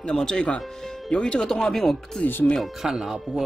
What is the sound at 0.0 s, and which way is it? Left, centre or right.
Speech, centre.